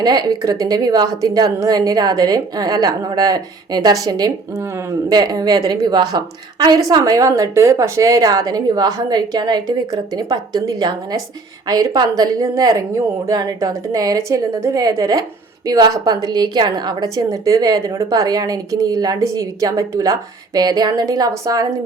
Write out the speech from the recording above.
അങ്ങനെ വിക്രത്തിന്റെ വിവാഹത്തിന്റെ അന്ന് തന്നെ രാധരയും അല്ല നമ്മുടെ ദർശന്റെയും വേദനയും വിവാഹം ആ ഒരു സമയം വന്നിട്ട് പക്ഷേ രാധനെ വിവാഹം കഴിക്കാനായിട്ട് വിക്രത്തിന് പറ്റുന്നില്ല. അങ്ങനെ ആ ഒരു പന്തലിൽ നിന്ന് ഇറങ്ങി ഓടുകയാണ് കേട്ടോ. എന്നിട്ട് നേരെ ചെല്ലുന്നത് വേദരെ വിവാഹ പന്തലിലേക്കാണ്. അവിടെ ചെന്നിട്ട് വേദനോട് പറയാണ്, എനിക്ക് നീ ഇല്ലാണ്ട് ജീവിക്കാൻ പറ്റൂല. വേദയാണെന്നുണ്ടെങ്കിൽ അവസാന